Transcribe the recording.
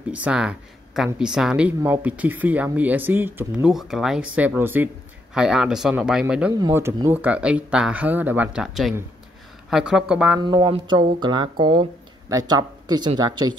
ពិសាកាន់ពិសានេះមកពី Tiffy Army SC ជំនួសកន្លែង Seb Rosit ហើយអាដសនបៃមិនហ្នឹងមកជំនួសកៅអីតាហឺដែលបានចាក់ចេញ។ ហើយក្លឹបក៏បាននាំចូលកីឡាករដែលចប់កិច្ចសន្យាខ្ចី។